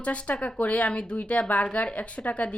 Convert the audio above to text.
50 টাকা করে আমি দুইটা বার্গার 100 টাকা দিয়ে।